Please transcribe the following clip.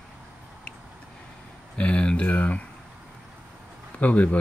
And probably about